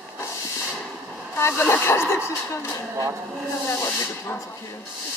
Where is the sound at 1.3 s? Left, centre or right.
Left.